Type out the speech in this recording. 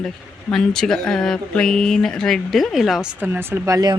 మంచిగా plain red ఇలా వస్తుంది. అసలు భలే.